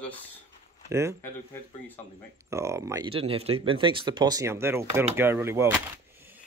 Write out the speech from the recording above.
Yeah? Had to bring you something, mate. Oh, mate, you didn't have to. And thanks to the possum, that'll go really well.